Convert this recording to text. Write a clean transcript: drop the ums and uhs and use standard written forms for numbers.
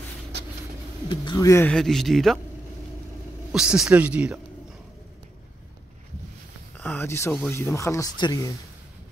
بدلوا ليها هذه جديدة والسلسله جديدة. هذه صوبه جديدة، ما خلصت ريال.